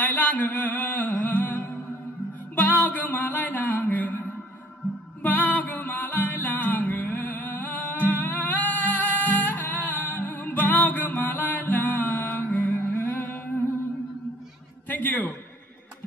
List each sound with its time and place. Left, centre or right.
0.0 s music: left
5.2 s music: left
14.9 s a sound: left